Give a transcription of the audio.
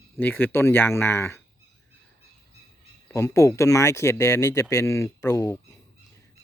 นี่คือต้นยางนา ผมปลูกต้นไม้เขตแดนนี่จะเป็นปลูก